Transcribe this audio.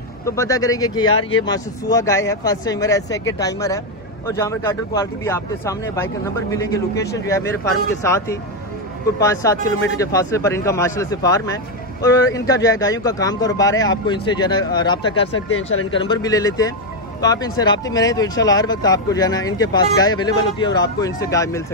तो पता करेंगे कि यार ये माशाअल्लाह सुआ गाय है, फर्स्ट टाइमर है, सेकेंड टाइमर है और जानवर का अडर क्वालिटी भी आपके सामने। भाई का नंबर मिलेंगे, लोकेशन जो है मेरे फार्म के साथ ही कोई 5-7 किलोमीटर के फासले पर इनका माशाअल्लाह से फार्म है और इनका जो है गायों का काम कारोबार है। आपको इनसे जो है ना राब्ता कर सकते हैं, इंशाल्लाह इनका नंबर भी ले लेते हैं। तो आप इनसे राब्ते में रहें तो इंशाल्लाह हर वक्त आपको जो है ना इनके पास गाय अवेलेबल होती है और आपको इनसे गाय मिल सकती है।